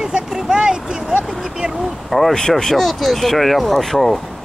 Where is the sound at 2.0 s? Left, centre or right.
Centre.